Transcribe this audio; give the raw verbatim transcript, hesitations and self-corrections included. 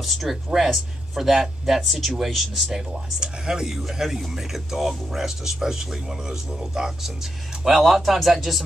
Strict rest for that, that situation to stabilize them. How do you how do you make a dog rest, especially one of those little dachshunds? Well, a lot of times that just